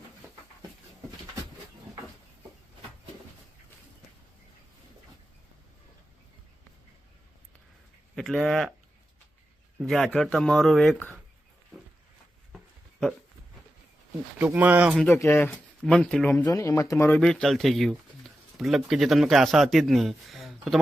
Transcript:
એટલે જે આગળ તમારું એક ટૂંકમાં સમજો કે બંધ થયેલું સમજો ને, એમાં તમારું એ બી ચાલુ થઈ ગયું, મતલબ કે જે તમને કંઈ આશા હતી જ નહીં. તો.